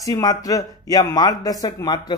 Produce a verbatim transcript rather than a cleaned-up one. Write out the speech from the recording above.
मात्र या मार्गदर्शक मात्र।